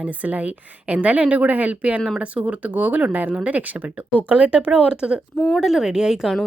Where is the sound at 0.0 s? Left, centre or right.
Right.